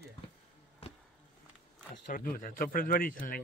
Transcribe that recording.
То предварительный.